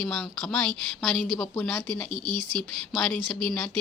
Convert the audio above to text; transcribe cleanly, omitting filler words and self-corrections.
Mga kamay, maaaring hindi pa po natin naiisip, maaaring sabihin natin.